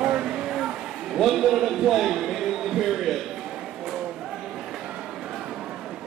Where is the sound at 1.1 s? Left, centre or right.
Centre.